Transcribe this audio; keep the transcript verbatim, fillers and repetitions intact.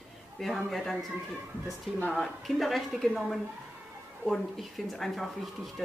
Wir haben ja dann zum The- das Thema Kinderrechte genommen und ich finde es einfach wichtig, dass